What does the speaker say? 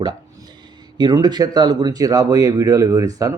కూడా. ఈ రెండు క్షేత్రాల గురించి రాబోయే వీడియోలో వివరిస్తాను.